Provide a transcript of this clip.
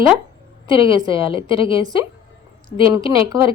ఇలా తిరిగేసేయాలి. తిరిగేసి దీనికి నెక్ వరకు.